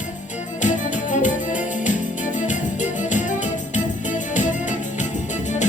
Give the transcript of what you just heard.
(no speech)